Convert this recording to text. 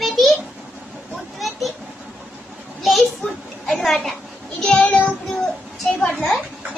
పెట్టి play food అనమాట. ఇది నేను ఇప్పుడు చేయబోతున్నా.